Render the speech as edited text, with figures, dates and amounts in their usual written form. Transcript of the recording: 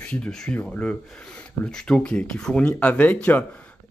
Suffit de suivre le tuto qui est fourni avec.